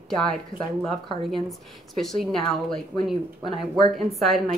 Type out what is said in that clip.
Died because I love cardigans, especially now, like when I work inside and I